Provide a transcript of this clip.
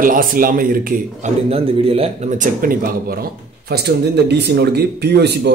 Loss இல்லாமல் இருக்குது அப்படின்னு தான் இந்த வீடியோவில் நம்ம செக் பண்ணி பார்க்க போகிறோம். ஃபர்ஸ்ட் வந்து இந்த டிசி நோடுக்கு பிஓசி.